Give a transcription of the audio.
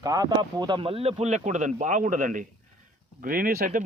కాతా పూత మల్లె పూలు లెక్క ఉంటుందండి, బాగుంటుందండి. గ్రీనిష్ అయితే.